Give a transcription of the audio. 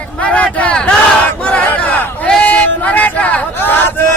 मराठा, एक मराठा.